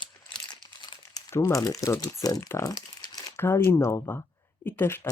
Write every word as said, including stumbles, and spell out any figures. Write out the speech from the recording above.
Tu mamy producenta Kalinowa i też.